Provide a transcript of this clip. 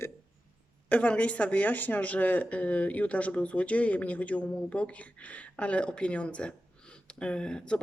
Ewangelista wyjaśnia, że Judasz był złodziejem, nie chodziło mu o ubogich, ale o pieniądze.